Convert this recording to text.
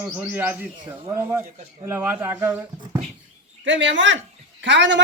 છોરી રાજી જ છે, બરોબર? એટલે વાત આગળ. તે મહેમાન ખાવાનું.